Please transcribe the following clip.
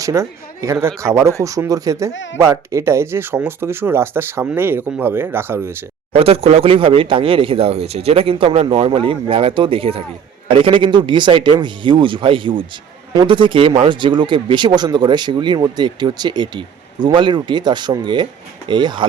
না, এখানকার খাবারও খুব সুন্দর খেতে, বাট এটাই যে সমস্ত কিছু রাস্তার সামনেই এরকমভাবে রাখা রয়েছে, অর্থাৎ খোলাখুলিভাবে টাঙিয়ে রেখে দেওয়া হয়েছে, যেটা কিন্তু আমরা নর্মালি মেলাতেও দেখে থাকি। আর এখানে কিন্তু dish item huge ভাই, হিউজ। মধ্যে থেকে মানুষ যেগুলোকে বেশি পছন্দ করে সেগুলির মধ্যে একটি হচ্ছে এটি রুমালি রুটি, তার সঙ্গে এই।